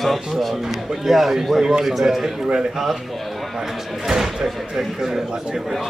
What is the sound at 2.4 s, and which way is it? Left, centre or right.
A man's voice, right.